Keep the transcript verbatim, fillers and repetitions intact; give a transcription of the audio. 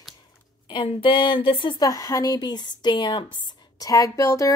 And then this is the Honeybee Stamps Tag Builder.